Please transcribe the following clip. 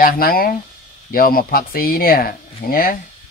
ហ្នឹងយកមកផឹកស៊ីនេះឃើញទេ?